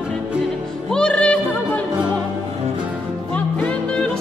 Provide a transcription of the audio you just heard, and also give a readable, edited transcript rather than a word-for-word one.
Correte al balcón.